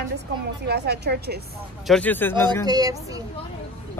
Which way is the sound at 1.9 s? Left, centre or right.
Centre.